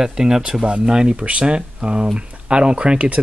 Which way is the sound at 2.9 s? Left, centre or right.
Right.